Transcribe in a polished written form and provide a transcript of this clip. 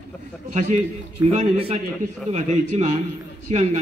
사실 중간에 몇 가지 에피소드가 더 있지만 시간.